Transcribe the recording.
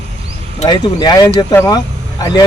రైతుకు న్యాయం చేస్తామా?